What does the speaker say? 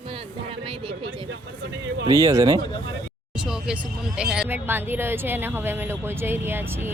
મને અંધારામાં દેખાઈ જાય. પ્રિય છે નહીં? છો કે શુભમ તે હેલ્મેટ બાંધી રહ્યો છે અને હવે અમે લોકો જઈ રહ્યા છીએ.